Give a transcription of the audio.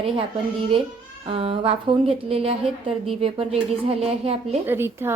हे आपण दिवे वाफवून घेतलेले आहेत. तर दिवे पण रेडी झाले आहे आपले. तर इथं.